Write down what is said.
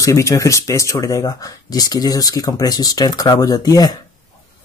उसके बीच में फिर स्पेस छोड़ जाएगा, जिसकी वजह से उसकी कंप्रेसिव स्ट्रेंथ खराब हो जाती है।